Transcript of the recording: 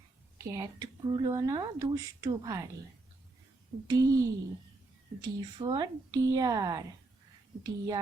ক্যাটগুলো না দুষ্টু ভারী। D, D for deer. Deer.